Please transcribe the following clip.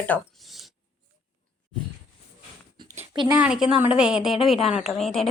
കേട്ടോ. പിന്നെ കാണിക്കുന്നത് നമ്മുടെ വേദയുടെ വീടാണ് കേട്ടോ. വേദയുടെ.